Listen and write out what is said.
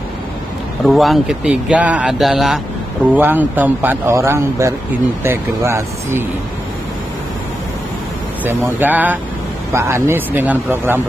Ruang ketiga adalah ruang tempat orang berintegrasi. Semoga Pak Anies dengan program.